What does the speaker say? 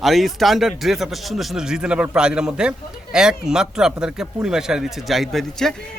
আর এই standard dress এত সুন্দর সুন্দর রিজনেবল প্রাইসের মধ্যে একমাত্র আপনাদেরকে পূর্ণিমা শাড়ি দিচ্ছে, জাহিদ ভাই দিচ্ছে।